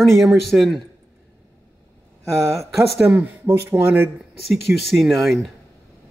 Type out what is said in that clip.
Ernie Emerson, Custom Most Wanted CQC 9.